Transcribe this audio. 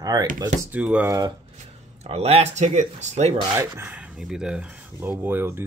All right, let's do our last ticket, Sleigh Ride. Maybe the Lowboy will do